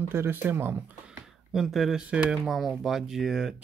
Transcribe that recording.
În TRS mamă. În TRS mamă bagi.